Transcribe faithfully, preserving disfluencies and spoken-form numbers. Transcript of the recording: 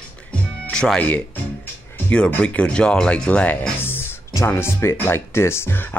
Try it. You'll break your jaw like glass. Trying to spit like this.